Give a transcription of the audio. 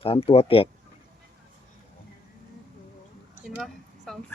สามตัวแตก เห็นปะสอง